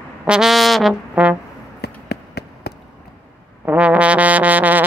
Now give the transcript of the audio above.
(no speech)